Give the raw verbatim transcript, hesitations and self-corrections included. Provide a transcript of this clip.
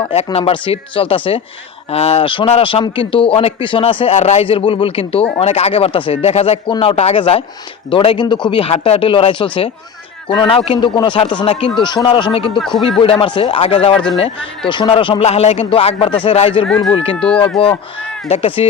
এক number seat চলতেছে। সোনার আসাম কিন্তু অনেক পিছনে আছে আর রাইজের বুলবুল কিন্তু অনেক আগে বাড়তেছে। দেখা যায় কোন নাওটা আগে যায়। দৌড়াই কিন্তু খুবই হাঁটাহাঁটি লড়াই চলছে, কোনো নাও কিন্তু কোনো ছাড়তেছে না, কিন্তু সোনার আসামে কিন্তু খুবই বইডা মারছে আগে যাওয়ার জন্য। তো সোনার আসাম লাহে লাহে কিন্তু আগ বাড়তেছে, রাইজের বুলবুল কিন্তু অল্প দেখতেছি।